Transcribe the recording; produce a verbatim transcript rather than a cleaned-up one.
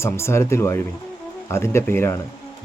സംസാരത്തിൽ വാഴുവിൻ. അതിന്റെ പേരാണ്.